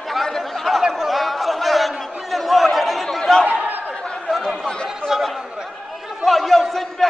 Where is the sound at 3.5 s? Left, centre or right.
Right.